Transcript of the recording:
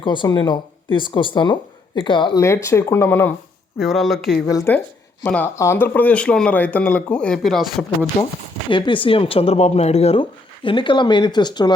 కోసం నేను తీసుకొస్తాను. ఇక లేట్ చేయకుండా మనం వివరాల్లోకి వెళ్తే, మన ఆంధ్రప్రదేశ్లో ఉన్న రైతన్నలకు ఏపీ రాష్ట్ర ప్రభుత్వం, ఏపీ సీఎం చంద్రబాబు నాయుడు గారు ఎన్నికల మేనిఫెస్టోలో.